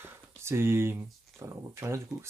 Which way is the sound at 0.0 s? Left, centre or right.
Right.